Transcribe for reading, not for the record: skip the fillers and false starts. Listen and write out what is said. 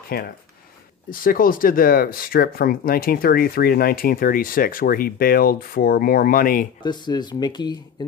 Caniff. Sickles did the strip from 1933 to 1936, where he bailed for more money. This is Mickey in